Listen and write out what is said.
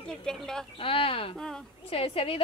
சரி சரி.